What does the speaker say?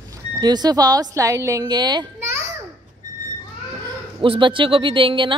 यूसुफ आओ स्लाइड लेंगे। उस बच्चे को भी देंगे ना।